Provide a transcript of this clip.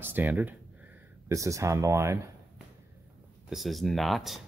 Standard. This is Hondaline. This is not.